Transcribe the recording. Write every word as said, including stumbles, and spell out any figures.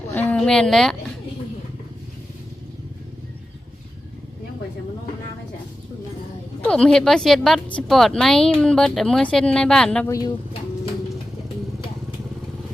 เออแม่นแล้ว ยังบ่ใช่มันน้องหน้าไม่ใช่พึ่งนะ ผมเฮ็ดบ่เซ็ตบัตรสปอร์ตไหมมันเบิดแต่เมื่อเซ็นในบ้านเราบ่อยู่ อืม